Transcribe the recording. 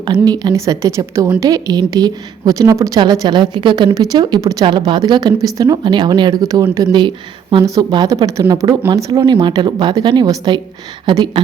అన్నీ అని సత్య చెప్తూ ఉంటే, ఏంటి వచ్చినప్పుడు చాలా చలాకీగా కనిపించావు, ఇప్పుడు చాలా బాధగా కనిపిస్తున్నావు అని అవని అడుగుతూ ఉంటుంది. మనసు బాధపడుతున్నప్పుడు మనసులోని మాటలు బాధగానే వస్తాయి. అది.